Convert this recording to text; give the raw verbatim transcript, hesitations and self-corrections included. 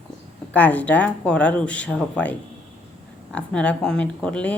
কাজটা করার উৎসাহ পাই। আপনারা কমেন্ট করলে।